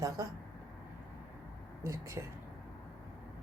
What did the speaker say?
다가 이렇게.